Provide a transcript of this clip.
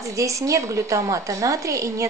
Здесь нет глютамата натрия и нет